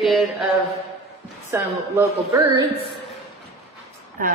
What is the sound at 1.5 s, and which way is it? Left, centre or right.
A woman's voice, centre.